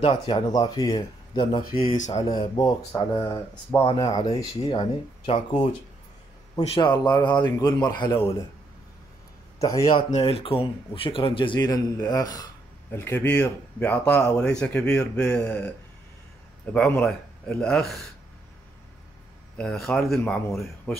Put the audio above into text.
يعني إضافية، درنفيس على بوكس على صبانه على اي شيء يعني شاكوج. وان شاء الله هذه نقول مرحلة أولى. تحياتنا لكم وشكرا جزيلا للأخ الكبير بعطائه وليس كبير بعمره، الأخ خالد المعموري.